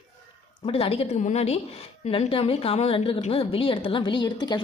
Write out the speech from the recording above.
But இது அடிக்கிறதுக்கு முன்னாடி இந்த ரெண்டு டேர்ம்லேயும் காமனாக ரெண்டு இருக்கிறதுனால வெளியே எடுத்துடலாம். வெளியே எடுத்து கேன்சல்.